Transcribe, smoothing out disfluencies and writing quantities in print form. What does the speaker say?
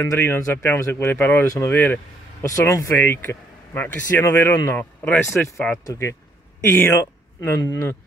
Andrì, non sappiamo se quelle parole sono vere o sono un fake, ma che siano vere o no, resta il fatto che io non.